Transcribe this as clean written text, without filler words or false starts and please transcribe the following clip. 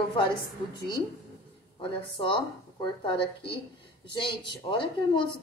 Provar esse pudim. Olha só, vou cortar aqui. Gente, olha que hermoso.